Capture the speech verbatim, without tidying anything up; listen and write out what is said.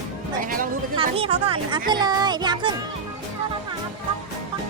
ไปหาลองดูไปขึ้น ถามพี่เขาก่อนอ่ะขึ้นเลย พี่อาร์มขึ้น โทษนะคะต้องต้อง